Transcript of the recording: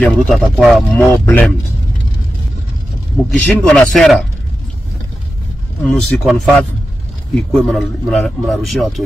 William Ruto atakuwa more blamed. Mkishindwa na sera, msiconvert ikuwe mnarushia watu.